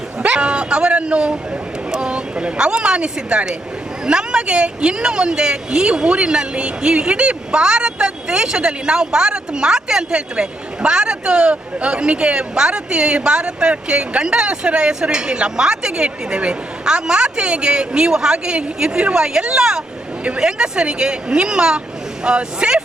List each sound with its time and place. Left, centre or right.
0.2 s dog: centre
1.9 s a woman's voice: centre